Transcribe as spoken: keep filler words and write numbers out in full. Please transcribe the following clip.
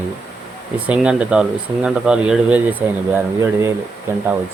ఈ సింగంట తాలు, ఈ సింగంట తాలు ఏడు వేలు చేసి ఆయన బేరం, ఏడు వేలు కింటా వచ్చి.